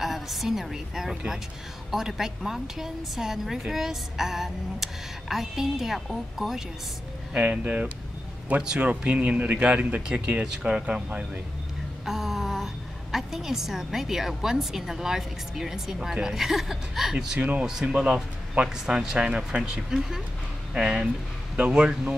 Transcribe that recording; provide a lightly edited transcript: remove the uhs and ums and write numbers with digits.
Scenery very much. All the big mountains and rivers, I think they are all gorgeous. And what's your opinion regarding the KKH Karakoram Highway? I think it's maybe a once in a life experience in my life. It's, you know, symbol of Pakistan-China friendship, and the world